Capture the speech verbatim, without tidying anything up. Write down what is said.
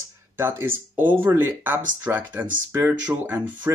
That is overly abstract and spiritual and frivolous.